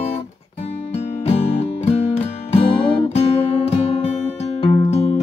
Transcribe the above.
(no speech)